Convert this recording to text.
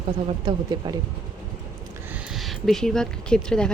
কথাবার্তা হতে পারে। বেশিরভাগ ক্ষেত্রে দেখা।